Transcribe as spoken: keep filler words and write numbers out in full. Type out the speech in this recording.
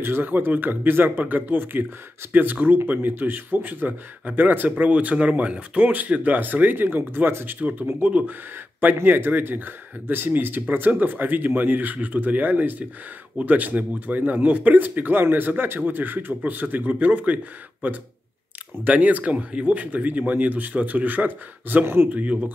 Захватывают как? Без артподготовки, спецгруппами. То есть, в общем-то, операция проводится нормально. В том числе, да, с рейтингом к двадцать четвёртому году поднять рейтинг до семидесяти процентов. А, видимо, они решили, что это реально, если удачная будет война. Но, в принципе, главная задача вот решить вопрос с этой группировкой под Донецком. И, в общем-то, видимо, они эту ситуацию решат, замкнут ее вокруг.